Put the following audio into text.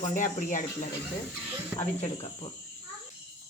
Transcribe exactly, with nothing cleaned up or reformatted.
கொண்டே அப்படியே அடுப்பில் வச்சு அவிச்செடுக்க போகிறோம்.